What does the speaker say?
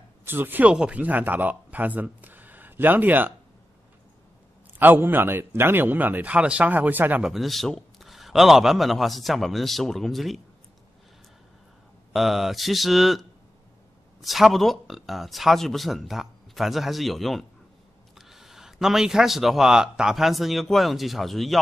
就是 Q 或平砍打到潘森，2.25秒内，2.5秒内，他的伤害会下降15%，而老版本的话是降15%的攻击力。其实差不多啊，差距不是很大，反正还是有用的。那么一开始的话，打潘森一个惯用技巧就是要。